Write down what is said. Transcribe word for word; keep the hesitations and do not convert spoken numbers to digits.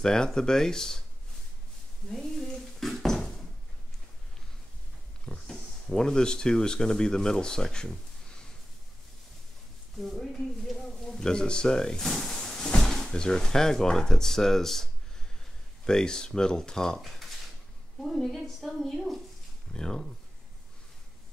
That the base? Maybe. One of those two is gonna be the middle section. Already, they are all Does it say? Is there a tag on it that says base, middle, top? Oh my God, it's still new. Yeah.